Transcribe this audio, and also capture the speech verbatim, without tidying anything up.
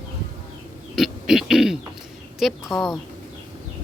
เจ็บคอ.